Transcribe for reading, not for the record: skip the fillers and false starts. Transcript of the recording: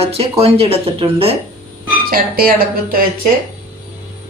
വെച്ച് കൊഞ്ചെടുത്തിട്ടുണ്ട്. ചട്ടി അടുപ്പത്ത് വെച്ച്.